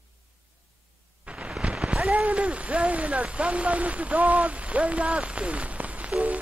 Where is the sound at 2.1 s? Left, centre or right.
Right.